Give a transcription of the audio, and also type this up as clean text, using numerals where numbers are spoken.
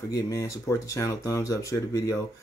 Forget, man, support the channel, thumbs up, share the video.